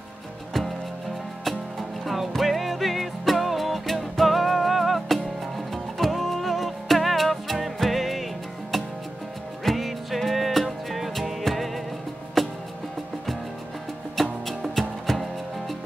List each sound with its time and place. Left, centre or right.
0.5 s music: centre
9.7 s music: centre
14.1 s music: centre